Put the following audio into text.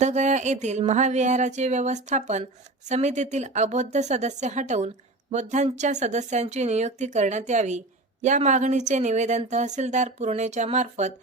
बोधगया येथील महाविहाराचे व्यवस्थापन समितीतील अबौद्ध सदस्य हटवून बौद्धांच्या सदस्यांची नियुक्ती करण्यात यावी, या मागणीचे निवेदन तहसीलदार पूर्णेच्या मार्फत.